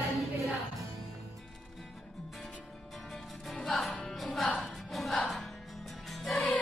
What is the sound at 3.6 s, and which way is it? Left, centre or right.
Music, centre.